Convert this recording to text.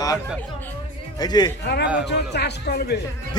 এই যে সারা বছর চাষ করবে।